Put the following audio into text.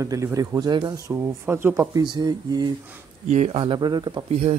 Delivery हो जाएगा। So first जो पपीज़ है ये लैब्राडोर का पपी है।